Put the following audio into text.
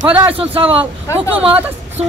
خۄداے سُنٛد سوال، حکوٗمتس سون۔